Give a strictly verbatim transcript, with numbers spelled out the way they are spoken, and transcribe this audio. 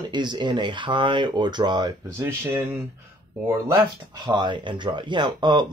Is in a high or dry position, or left high and dry. Yeah, uh,